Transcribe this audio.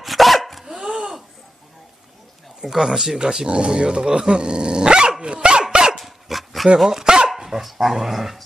お母さんが尻尾振りようところ。それこ。